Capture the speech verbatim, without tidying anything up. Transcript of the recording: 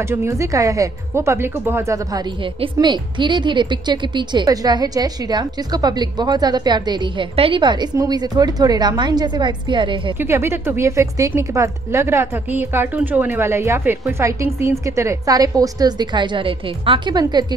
जो म्यूजिक आया है वो पब्लिक को बहुत ज्यादा भारी है। इसमें धीरे धीरे पिक्चर के पीछे बज रहा है जय श्री राम, जिसको पब्लिक बहुत ज्यादा प्यार दे रही है। पहली बार इस मूवी से थोड़े थोड़े रामायण जैसे वाइब्स भी आ रहे हैं, क्योंकि अभी तक तो V F x देखने के बाद लग रहा था कि ये कार्टून शो होने वाला है या फिर कोई फाइटिंग सीन्स की तरह सारे पोस्टर्स दिखाए जा रहे थे। आंखें बंद करके।